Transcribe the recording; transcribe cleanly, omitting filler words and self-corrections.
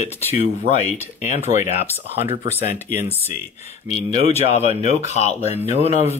To write Android apps 100% in C. I mean, no Java, no Kotlin, none of